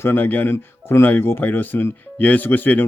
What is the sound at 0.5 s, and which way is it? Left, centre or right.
Speech, left.